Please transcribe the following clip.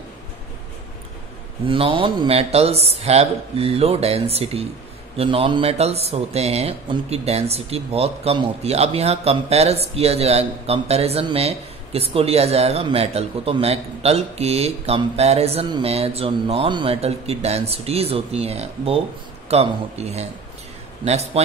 Non metals have low density. जो non metals होते हैं उनकी डेंसिटी बहुत कम होती है। अब यहाँ कंपैरिजन किया जाए, कंपैरिजन में किसको लिया जाएगा, मेटल को। तो मेटल के कंपैरिजन में जो नॉन मेटल की डेंसिटीज होती हैं वो कम होती हैं। Next point.